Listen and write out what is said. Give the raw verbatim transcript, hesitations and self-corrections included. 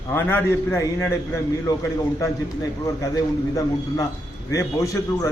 ఆనాడు చెప్పినా, ఈనాడు చెప్పినా, మీలో ఒకటిగా ఉంటా అని చెప్పినా, ఇప్పటివరకు అదే ఉండి విధంగా ఉంటున్నా. రేపు భవిష్యత్తులో కూడా.